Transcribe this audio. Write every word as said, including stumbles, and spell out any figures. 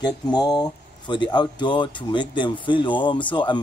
Get more for the outdoor to make them feel warm. So I'm